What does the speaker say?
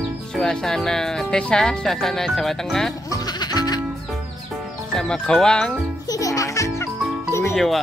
Suasana desa, suasana Jawa Tengah sama gowang. Guyu.